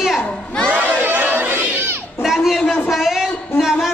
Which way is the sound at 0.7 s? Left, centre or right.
Right.